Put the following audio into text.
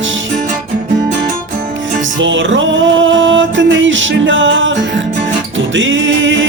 В зворотний шлях туди.